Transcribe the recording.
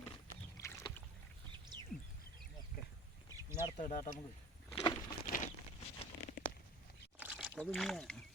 Okay, ഇനി അടുത്ത ഇടാട്ടോ നമുക്ക്. അത് ഇനി.